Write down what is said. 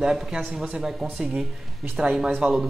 Porque assim você vai conseguir extrair mais valor do